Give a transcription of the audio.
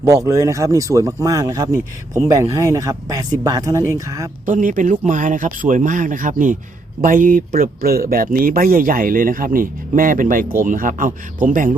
บอกเลยนะครับนี่สวยมากๆนะครับนี่ผมแบ่งให้นะครับ80 บาทเท่านั้นเองครับ ต้นนี้เป็นลูกไม้นะครับ สวยมากนะครับนี่ใบเปรอะๆแบบนี้ใบใหญ่ ๆ เลยนะครับนี่แม่เป็นใบกลมนะครับเอาผมแบ่ง